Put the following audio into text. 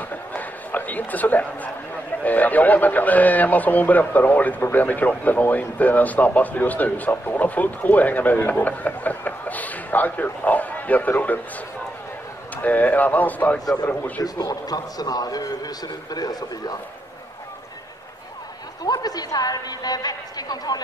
Ja, det är inte så lätt. Ja, men Emma som hon berättar har lite problem med kroppen och inte är den snabbaste just nu. Så att hon har fullt sjå att hänga med Hugo. Ja, kul. Ja, jätteroligt. En annan stark löpare H20. Startplatserna, hur ser det ut med det, Sofia? Jag står precis här vid vätskekontrollen.